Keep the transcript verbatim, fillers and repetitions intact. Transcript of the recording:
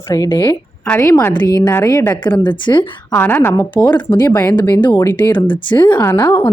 Friday. அதே மாதிரி நிறைய டக் இருந்துச்சு. ஆனால் நம்ம போகிறதுக்கு முந்தைய பயந்து பயந்து ஓடிட்டே இருந்துச்சு. ஆனால்.